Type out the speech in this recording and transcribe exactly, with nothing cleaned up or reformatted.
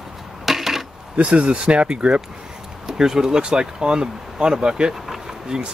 This is the Snappy Grip. Here's what it looks like on the on a bucket. As you can see.